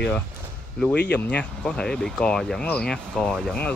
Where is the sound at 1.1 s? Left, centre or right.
Centre.